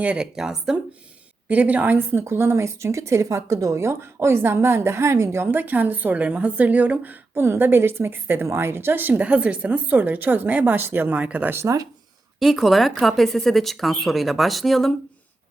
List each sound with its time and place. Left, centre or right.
0.0 s a woman's voice: centre
0.3 s speech: centre
1.5 s a woman's voice: right
5.5 s a woman's voice: right
11.5 s a woman's voice: right
12.4 s speech: centre